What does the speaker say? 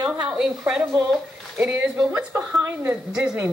Know how incredible it is, but what's behind the Disney?